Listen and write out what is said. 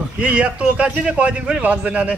এই এত কাশি যে কয়দিন করে ভাজবে না।